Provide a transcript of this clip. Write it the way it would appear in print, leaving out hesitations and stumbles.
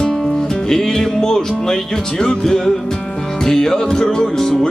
Или, может, на Ютьюбе я открою свой.